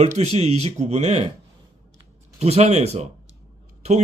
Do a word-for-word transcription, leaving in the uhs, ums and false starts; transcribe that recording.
열두 시 이십구 분에 부산에서.